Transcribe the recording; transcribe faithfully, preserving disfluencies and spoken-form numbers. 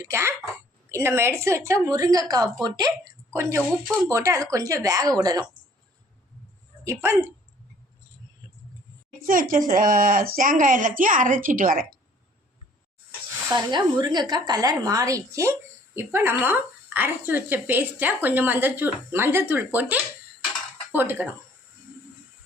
இருக்கேன். நம்ம எடுத்து வச்ச முருங்கைக்காய் போட்டு கொஞ்சம் உப்பும் போட்டு அது கொஞ்சம் வேக விடணும். இப்போ எடுத்து வச்ச தேங்காய் எல்லாத்தையும் அரைச்சிட்டு வரேன். பாருங்கள், முருங்கைக்காய் கலர் மாறிடுச்சு. இப்போ நம்ம அரைச்சி வச்ச பேஸ்ட்டை கொஞ்சம் மஞ்சத்தூள் மஞ்சத்தூள் போட்டு போட்டுக்கணும்.